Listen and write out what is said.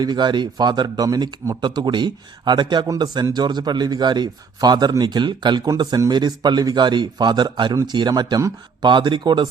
വികാരി father Dominic Muttathukudi, Adakkakundu saint George പള്ളി വികാരി father Nikhil, Kalkundu saint Mary's പള്ളി വികാരി ഫാദർ അരുൺ ചീരമറ്റം, പാതിരിക്കോട്.